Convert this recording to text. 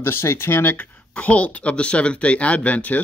The satanic cult of the Seventh-day Adventists.